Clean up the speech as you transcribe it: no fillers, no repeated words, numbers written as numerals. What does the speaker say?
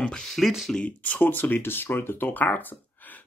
Completely, totally destroyed the Thor character.